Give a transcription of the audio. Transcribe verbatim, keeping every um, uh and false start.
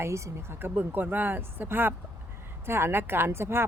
ซี้นะคะก็เบิ่งก่อนว่าสภาพ สถานการณ์สภาพ